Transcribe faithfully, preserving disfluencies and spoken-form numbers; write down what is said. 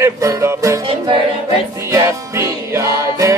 Invertebrates, Invertebrates, the F B I. They're